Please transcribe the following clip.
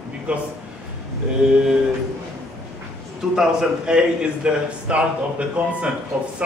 Because 2008 is the start of the concept of